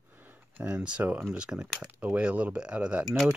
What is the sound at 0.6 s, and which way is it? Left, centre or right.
Speech, centre.